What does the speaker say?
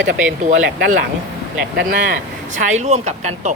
จะเป็นตัว rack ด้านหลัง rack ด้านหน้า ใช้ร่วมกับกันตก